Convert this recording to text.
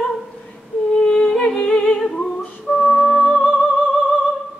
И душой.